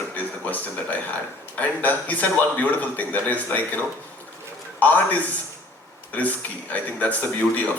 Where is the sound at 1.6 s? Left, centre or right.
Left.